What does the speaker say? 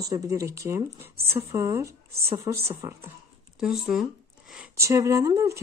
Özü də bilirik ki, 0, 0, 0-dır. Düzdür? Çevrənin mərkəzi.